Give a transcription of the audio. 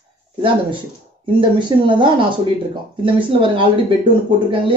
இதுதான் அந்த மிஷின். இந்த மிஷினில் தான் நான் சொல்லிட்டு இருக்கோம். இந்த மிஷினில் பாருங்க, ஆல்ரெடி பெட் ஒன்று போட்டிருக்காங்க.